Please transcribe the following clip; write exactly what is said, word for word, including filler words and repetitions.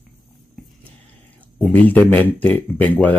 Humildemente vengo a